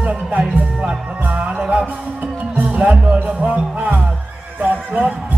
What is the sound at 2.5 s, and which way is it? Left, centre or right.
Speech, right.